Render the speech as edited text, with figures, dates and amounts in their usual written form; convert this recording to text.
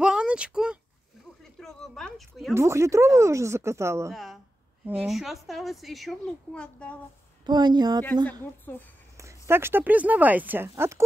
Баночку? Двухлитровую баночку я Двухлитровую уже заказала? Да. О. И еще осталось, еще внуку отдала. Понятно. 5 огурцов. Так что признавайся, откуда?